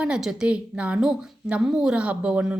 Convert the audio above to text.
ಅಪ್ಪನ ಜೊತೆ ನಾನು ನಮ್ಮೂರ ಹಬ್ಬವನ್ನು.